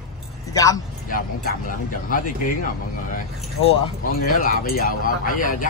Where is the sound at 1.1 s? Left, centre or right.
Left.